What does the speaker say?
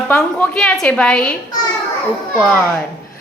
પંખો ક્યાં છે ભાઈ? ઉપર.